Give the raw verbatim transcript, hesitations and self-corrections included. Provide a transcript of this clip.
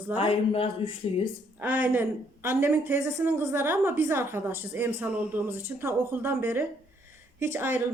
Ayrılmaz üçlüyüz. Aynen. Annemin teyzesinin kızları ama biz arkadaşız emsal olduğumuz için. Ta okuldan beri hiç ayrılmadık.